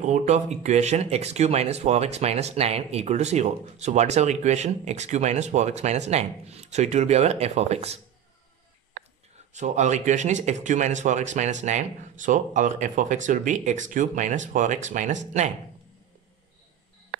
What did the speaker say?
Root of equation x cube minus 4x minus 9 equal to 0. So what is our equation? X cube minus 4x minus 9. So it will be our f of x. So our equation is x cube minus 4x minus 9. So our f of x will be x cube minus 4x minus 9.